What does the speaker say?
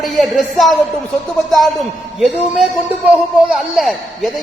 Dress ஆகட்டும், சொத்து பத்தாகட்டும், எதுவுமே கொண்டு போகும் போது அல்ல. எதை